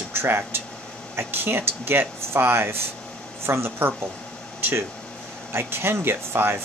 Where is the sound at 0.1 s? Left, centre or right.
Right.